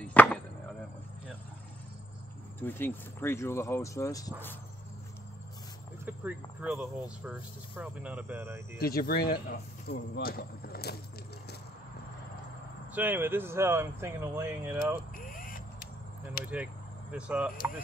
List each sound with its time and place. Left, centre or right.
0.0 s chop: centre
2.6 s speech: centre
6.0 s speech: centre
8.7 s speech: left
12.9 s speech: centre
15.1 s vehicle: left
17.1 s speech: centre